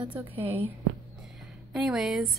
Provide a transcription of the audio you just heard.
That's okay. Anyways,